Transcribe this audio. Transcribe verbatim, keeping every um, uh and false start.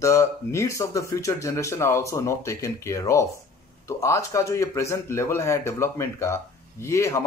The needs of the future generation are also not taken care of. तो आज का जो ये प्रेजेंट लेवल है डेवलपमेंट का, ये हमारे।